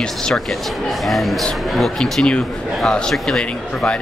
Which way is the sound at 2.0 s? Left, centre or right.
Centre.